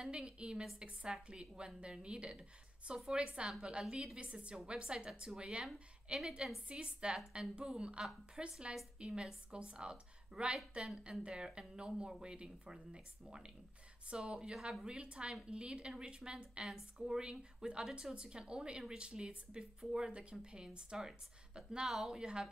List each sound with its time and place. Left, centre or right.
0.0 s a woman's voice: centre
14.0 s a woman's voice: right
14.5 s a woman's voice: centre